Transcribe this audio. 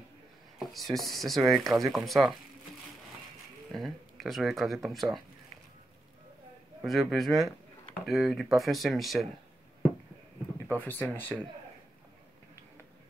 Ça serait écrasé comme ça. Ça serait écrasé comme ça. Vous avez besoin du parfum Saint-Michel. Du parfum Saint-Michel.